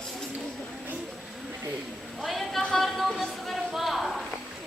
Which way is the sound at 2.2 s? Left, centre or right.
Centre.